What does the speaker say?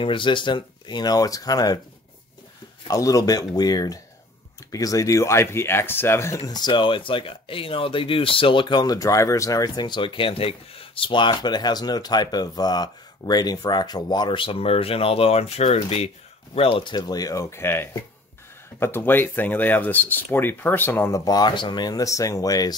Resistant, you know, it's kind of a little bit weird because they do IPX7, so it's like, you know, they do silicone the drivers and everything, so it can take splash, but it has no type of rating for actual water submersion, although I'm sure it'd be relatively okay. But the weight thing, they have this sporty person on the box. I mean, this thing weighs